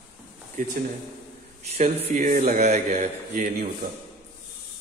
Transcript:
Kitchen है, shelf ये लगाया गया है, ये नहीं होता।